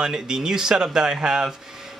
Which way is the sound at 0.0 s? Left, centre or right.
Centre.